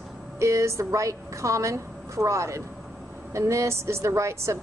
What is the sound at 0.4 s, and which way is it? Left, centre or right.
A woman's voice, right.